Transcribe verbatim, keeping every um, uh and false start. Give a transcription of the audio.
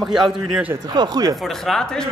Mag je auto hier neerzetten. Goh, goeie. Voor de gratis.